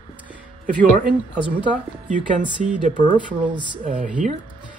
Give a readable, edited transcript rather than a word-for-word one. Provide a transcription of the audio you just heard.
If you are in Azumuta, you can see the peripherals here.